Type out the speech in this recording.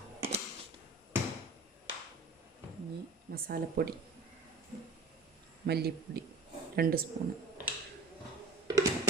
ഇനി മസാലപ്പൊടി, മല്ലിപ്പൊടി 2 സ്പൂണ്.